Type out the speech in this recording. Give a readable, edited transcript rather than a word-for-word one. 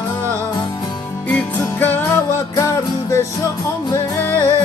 いつかわかるでしょうね。